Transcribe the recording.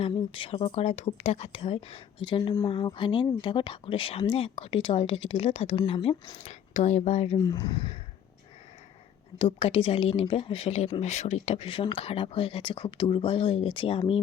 নামে উৎসর্গ করা ধূপ দেখাতে হয়, ওই জন্য মা ওখানে দেখো ঠাকুরের সামনে এক ঘটি জল রেখে দিল দাদুর নামে। তো এবার ধূপকাঠি জ্বালিয়ে নেবে। আসলে শরীরটা ভীষণ খারাপ হয়ে গেছে, খুব দুর্বল হয়ে গেছি আমি।